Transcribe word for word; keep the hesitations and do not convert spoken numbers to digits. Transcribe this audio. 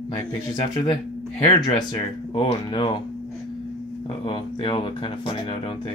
My picture's after the hairdresser. Oh no. Uh-oh, they all look kinda funny now, don't they?